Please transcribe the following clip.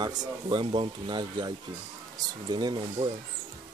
Pour un bon tournage VIP. Venez nombreux. Hein.